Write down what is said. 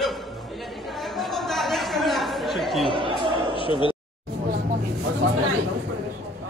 Deixa aqui. Deixa eu ver.